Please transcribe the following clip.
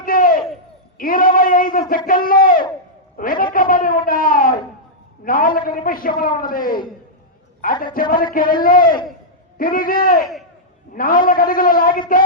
25 సెకండ్లు వెనుకబడి ఉన్నాయి. 4 నిమిషములు ఉన్నది. అటు చివరికి వెళ్ళి తిరిగి 4 అడుగులు లాగితే.